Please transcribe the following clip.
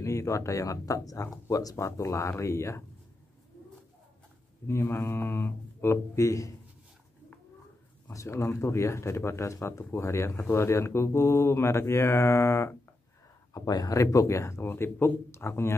Ini itu ada yang retak, aku buat sepatu lari ya. Ini emang lebih masuk lentur ya daripada sepatuku harian. Sepatu harianku mereknya apa ya, Reebok ya. Kalau Reebok aku.